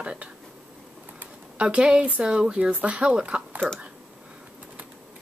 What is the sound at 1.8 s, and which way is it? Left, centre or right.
Speech, centre.